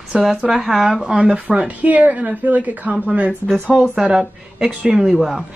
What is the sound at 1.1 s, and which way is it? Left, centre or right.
A woman's voice, centre.